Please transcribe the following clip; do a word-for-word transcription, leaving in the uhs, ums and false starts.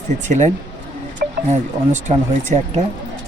ছিলেন। হ্যাঁ, অনুষ্ঠান হয়েছে একটা।